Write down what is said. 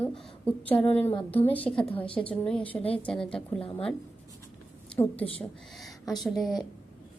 উচ্চারণের মাধ্যমে শেখাতে হয়, সেজন্যই আসলে চ্যানেলটা খোলা আমার উদ্দেশ্য। আসলে।